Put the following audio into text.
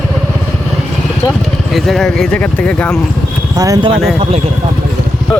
বুঝছো? এই জায়গার থেকে গাম হ্যাঁ, এনতে মানে সাপ্লাই করে।